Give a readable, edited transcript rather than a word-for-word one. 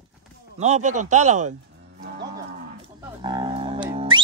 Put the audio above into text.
No, pues contala, joven.